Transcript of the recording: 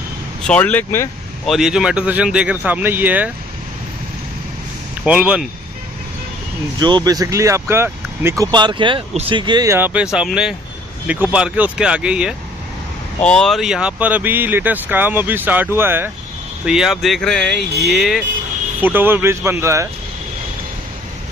Salt lake में। और ये जो मेट्रो स्टेशन देख रहे हैं सामने, ये है हॉल 1, जो बेसिकली आपका निको पार्क है, उसी के यहाँ पे सामने निको पार्क है, उसके आगे ही है। और यहाँ पर अभी लेटेस्ट काम अभी स्टार्ट हुआ है। तो ये आप देख रहे हैं, ये foot over bridge बन रहा है।